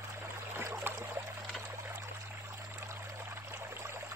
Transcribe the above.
(no speech)